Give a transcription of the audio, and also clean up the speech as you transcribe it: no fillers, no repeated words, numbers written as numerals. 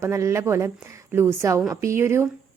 അപ്പോൾ നല്ല പോലെ ലൂസാവും. അപ്പോൾ ഈ ഒരു